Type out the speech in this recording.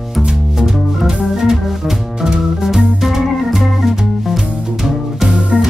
(no speech)